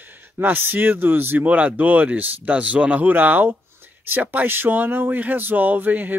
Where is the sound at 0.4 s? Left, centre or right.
Right.